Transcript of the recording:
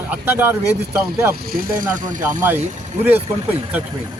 అత్తగారు వేధిస్తూ ఉంటే ఆ పెళ్ళైనటువంటి అమ్మాయి ఊరేసుకొని పోయి చచ్చిపోయింది.